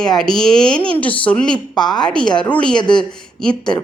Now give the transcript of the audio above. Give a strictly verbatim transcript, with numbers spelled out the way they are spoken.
அடியேன் என்று சொல்லி பாடி அருளியது இத்திரு.